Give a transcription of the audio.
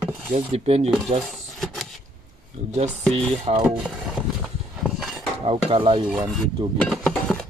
Just depend, you just see how color you want it to be.